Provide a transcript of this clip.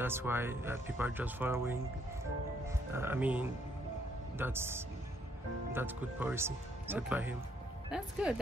That's why people are just following. I mean, that's good policy set by him. That's good.